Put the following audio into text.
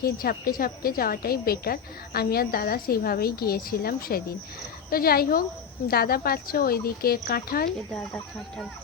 ঝাপটে ঝাপটে যাওয়াটাই বেটার। আমি আর দাদা সেইভাবেই গিয়েছিলাম সেদিন। তো যাই হোক, দাদা পাচ্ছে ওইদিকে কাঁঠাল, দাদা কাঁঠাল।